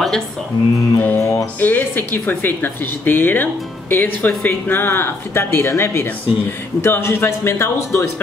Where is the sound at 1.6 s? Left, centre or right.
Left.